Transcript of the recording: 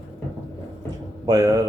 Bayağı.